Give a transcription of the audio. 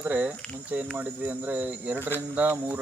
ಆದರೆ ಮುಂಚೆ ಏನು ಮಾಡಿದ್ವಿ ಅಂದರೆ 2ರಿಂದ 3.